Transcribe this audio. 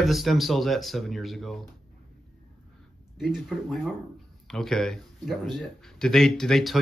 Have the stem cells at 7 years ago? They just put it in my arm. Okay. That was it. Did they tell